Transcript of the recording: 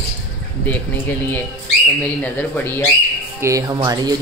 देखने के लिए, तो मेरी नज़र पड़ी है कि हमारे ये।